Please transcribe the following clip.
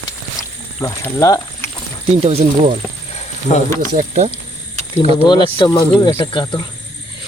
মাশাআল্লাহ। তিনটা হয়েছেন বোয়াল, মাগুর আছে একটা, তিনটে বল, একটা মাগুর, একটা কাতল।